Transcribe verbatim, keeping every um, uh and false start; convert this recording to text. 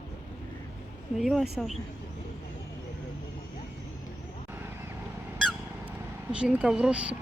Наїлася вже. Жінка в розшуку.